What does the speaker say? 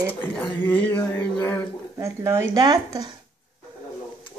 אני לא יודעת. את לא יודעת?